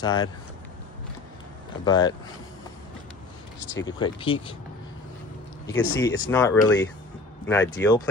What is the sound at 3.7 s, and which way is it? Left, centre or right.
Speech, centre.